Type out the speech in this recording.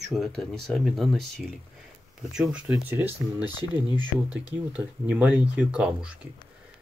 Это они сами наносили. Причем, что интересно, наносили они еще вот такие вот немаленькие камушки.